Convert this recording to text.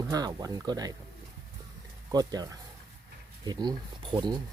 5 วันก็ได้ครับ ก็จะ เห็นผล